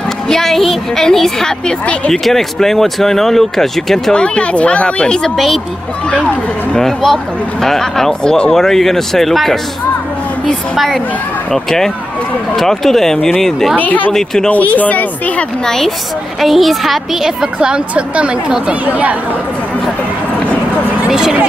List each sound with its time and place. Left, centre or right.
0.3 s speech: centre
4.1 s speech: left
6.8 s speech: centre
11.5 s speech: centre
13.7 s speech: left
14.1 s speech: centre
14.5 s speech: left
15.6 s a woman's voice: centre; by 19.1 s right
21.1 s a woman's voice: centre